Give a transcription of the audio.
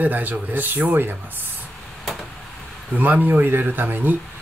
で大丈夫です。塩を入れます。旨味を入れるために。